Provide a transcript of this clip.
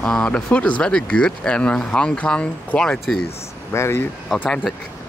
The food is very good and Hong Kong quality is very authentic.